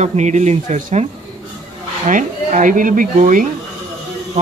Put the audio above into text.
Of needle insertion, and I will be going.